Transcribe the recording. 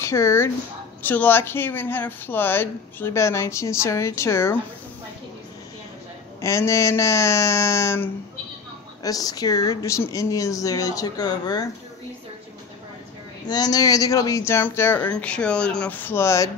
Occurred. So Lock Haven had a flood, it's really bad, 1972. And then a scared. There's some Indians there. They took over. And then they could all be dumped out and killed in a flood.